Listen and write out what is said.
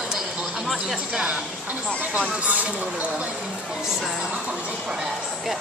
I might get that if I can't find a smaller one. So I'll get